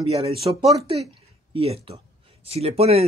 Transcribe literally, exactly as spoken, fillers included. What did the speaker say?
Cambiar el soporte y esto. Si le ponen